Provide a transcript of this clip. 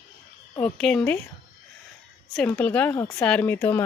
Okay అండి, సింపుల్గా ఒకసారి మీతో.